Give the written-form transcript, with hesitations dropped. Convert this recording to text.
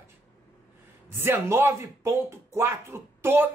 19,4 toneladas.